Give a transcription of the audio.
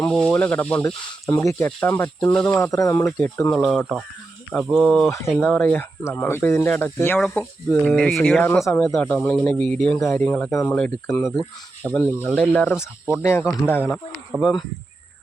പോലെ കിടപ്പുണ്ട്. നമുക്ക് കെട്ടാൻ പറ്റുന്നത് മാത്രമേ നമ്മൾ കെട്ടുന്നുള്ളൂ കേട്ടോ. അപ്പോൾ എന്താ പറയുക, നമ്മളിപ്പോൾ ഇതിന്റെ ഇടയ്ക്ക് ഫ്രീ ആകുന്ന സമയത്താട്ടോ നമ്മളിങ്ങനെ വീഡിയോയും കാര്യങ്ങളൊക്കെ നമ്മൾ എടുക്കുന്നത്. അപ്പം നിങ്ങളുടെ എല്ലാവരുടെയും സപ്പോർട്ട് ഞങ്ങൾക്ക് ഉണ്ടാകണം. അപ്പം.